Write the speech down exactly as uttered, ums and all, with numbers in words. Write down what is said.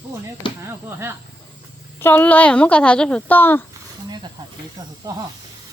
Cho lời mà cái thằng cho to.